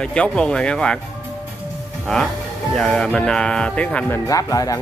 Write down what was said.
Chốt luôn rồi nha các bạn. Đó, giờ mình tiến hành mình ráp lại đặng.